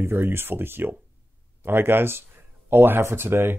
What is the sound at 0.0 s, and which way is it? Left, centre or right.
Speech, right.